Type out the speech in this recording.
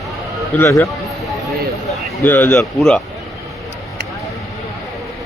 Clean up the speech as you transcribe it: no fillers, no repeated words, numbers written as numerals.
કેટલા છે? 2000 પૂરા.